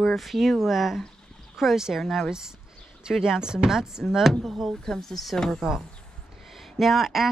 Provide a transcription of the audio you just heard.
Were a few crows there, and I threw down some nuts, and lo and behold comes the Silvergull. Now,